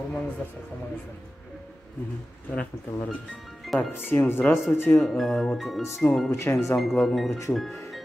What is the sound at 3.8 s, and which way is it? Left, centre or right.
Speech, left.